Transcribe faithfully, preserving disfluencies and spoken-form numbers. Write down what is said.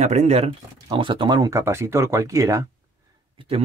A prender. Vamos a tomar un capacitor cualquiera. Este es